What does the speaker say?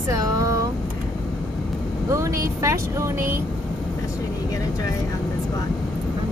So, uni, fresh uni. Fresh uni, you gotta try on the spot.